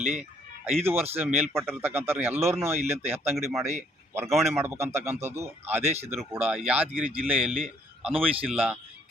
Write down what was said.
5 ವರ್ಷ ಮೇಲ್ಪಟ್ಟಿರ್ತಕ್ಕಂಥವ್ರನ್ನ ಎಲ್ಲರನ್ನೂ ಇಲ್ಲಿಂದ ಎತ್ತಂಗಡಿ ಮಾಡಿ ವರ್ಗಾವಣೆ ಮಾಡ್ಬೇಕಂತಕ್ಕಂಥದ್ದು ಆದೇಶ ಇದ್ದರೂ ಕೂಡ ಯಾದಗಿರಿ ಜಿಲ್ಲೆಯಲ್ಲಿ ಅನ್ವಯಿಸಿಲ್ಲ.